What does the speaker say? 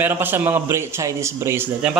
Meron pa siya mga Chinese bracelet. Yan.